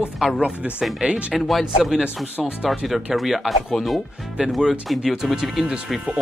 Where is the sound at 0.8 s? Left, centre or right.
Right.